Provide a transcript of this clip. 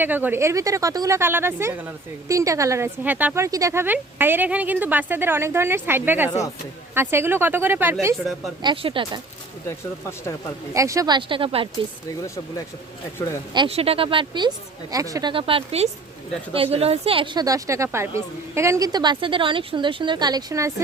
টাকা করে। এর ভিতরে কতগুলো কালার আছে? তিনটা কালার আছে এগুলো। তিনটা কালার আছে। হ্যাঁ, তারপর কি দেখাবেন? ভাইয়ের এখানে কিন্তু বাচ্চাদের অনেক ধরনের সাইড ব্যাগ আছে। আরো আছে। আচ্ছা, এগুলো কত করে পার পিস? 100 টাকা per piece। 100 টাকা। এটা 105 টাকা পার পিস। 105 টাকা পার পিস। এগুলো সবগুলো 100 টাকা। 100 টাকা পার পিস, 100 টাকা পার পিস। এটা 110। এগুলো হচ্ছে 110 টাকা পার পিস। এখানে কিন্তু বাচ্চাদের অনেক সুন্দর সুন্দর কালেকশন আছে।